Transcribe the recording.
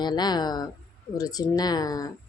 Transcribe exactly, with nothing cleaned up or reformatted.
மேலே ஒரு சின்ன.